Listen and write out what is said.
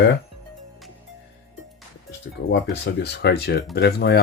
Już tylko łapię sobie, słuchajcie, drewno.